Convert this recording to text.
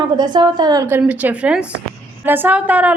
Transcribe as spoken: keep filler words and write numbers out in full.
మాకు దశావతారాలు కనిపించాయి ఫ్రెండ్స్. దశావతారాలు.